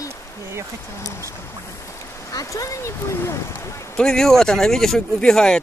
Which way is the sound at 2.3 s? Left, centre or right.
Left.